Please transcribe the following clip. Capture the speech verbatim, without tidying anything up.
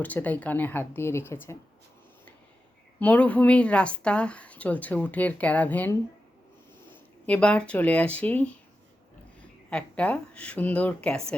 করছে, তাই কানে হাত দিয়ে রেখেছে। মরুভূমির রাস্তা, চলছে উটের ক্যারাভেন। এবার চলে আসি একটা সুন্দর ক্যাসেল।